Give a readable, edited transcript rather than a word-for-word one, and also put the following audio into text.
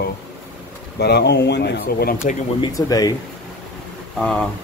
But I own one now. So what I'm taking with me today,